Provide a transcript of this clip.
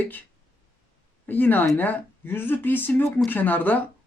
Yine aynı. Yüzlük bir isim yok mu kenarda?